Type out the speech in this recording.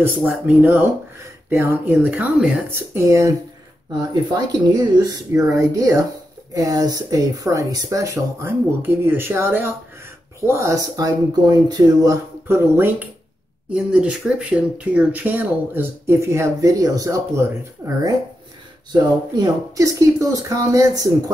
Just let me know down in the comments, and if I can use your idea as a Friday special, I will give you a shout out. Plus, I'm going to put a link in the description to your channel as if you have videos uploaded. All right. So, you know, just keep those comments and